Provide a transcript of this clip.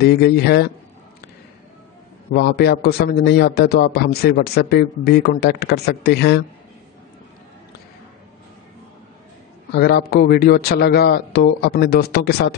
दी गई है, वहाँ पे आपको समझ नहीं आता है तो आप हमसे व्हाट्सएप पे भी कांटेक्ट कर सकते हैं। अगर आपको वीडियो अच्छा लगा तो अपने दोस्तों के साथ।